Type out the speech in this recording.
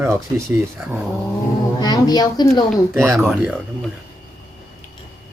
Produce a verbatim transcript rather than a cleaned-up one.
มันออกสี่สี่สาม อ๋อ หางเดียวขึ้นลง แต้มเดียวทั้งหมด